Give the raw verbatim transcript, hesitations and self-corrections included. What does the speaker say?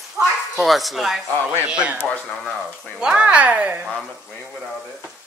Parsley. Parsley. Oh, we ain't putting parsley on ours. We ain't Why? Mama, we ain't with all that.